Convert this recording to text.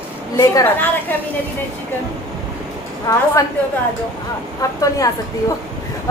लेकर बना रखा है मीना जी ने चिकन। हाँ वो सकते हो तो आ जाओ। अब तो नहीं आ सकती वो।